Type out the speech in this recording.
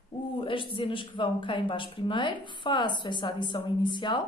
As dezenas que vão cá em baixo primeiro, faço essa adição inicial.